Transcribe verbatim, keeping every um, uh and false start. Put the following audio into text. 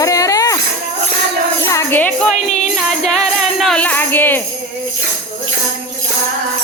અરે અરે, લાગે કોઈની નજર ન લાગે.